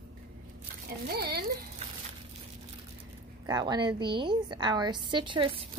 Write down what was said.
And then got one of these, our citrus